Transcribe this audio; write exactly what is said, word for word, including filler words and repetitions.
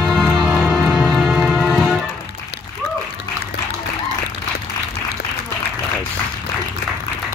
Nice.